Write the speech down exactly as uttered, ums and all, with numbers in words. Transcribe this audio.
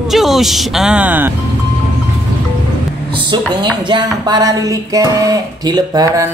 Cus. Ah. Sugeng enjang para lilike di Lebaran.